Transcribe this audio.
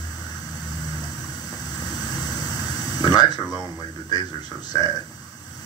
The nights are lonely, the days are so sad.